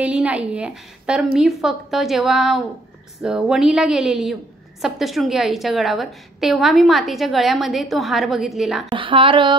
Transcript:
नाही आहे. तर मी फक्त जेव्हा वणीला गेलेली सप्तशृंगी आईच्या गडावर, तेव्हा मी मातेच्या गळ्यामध्ये तो हार बघितलेला. हार.